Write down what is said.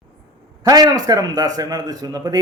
Hi നമസ്കാരം, ദാസേട്ടനാണ് തൃശ്ശൂർ. അപ്പോൾ.